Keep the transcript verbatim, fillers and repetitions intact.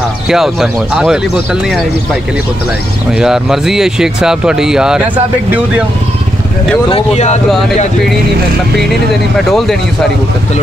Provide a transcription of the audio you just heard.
क्या होता है मोए? आपके लिए बोतल नहीं आएगी, भाई के लिए बोतल आएगी। यार मर्जी है शेख साहब थोड़ी यार। मैं साहब एक ड्यू दिया। दो बोतल पीनी नहीं, मैं पीनी नहीं देनी, मैं डोल देनी है सारी बोतल। चलो।